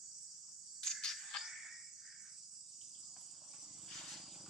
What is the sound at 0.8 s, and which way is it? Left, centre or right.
Cricket, centre.